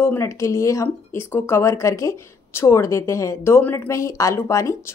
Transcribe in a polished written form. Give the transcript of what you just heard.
2 minute के लिए हम इसको कवर करके छोड़ देते हैं। 2 मिनट में ही आलू पानी।